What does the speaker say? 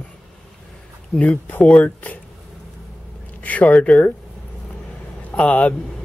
Nieuport Charter.